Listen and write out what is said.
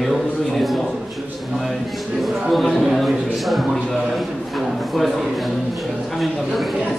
내용으로 인해서 정말 죽어가는 영혼들을 우리가 구할 수 있다는 그런 사명감을 갖게.